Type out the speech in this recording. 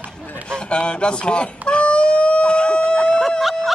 Das war.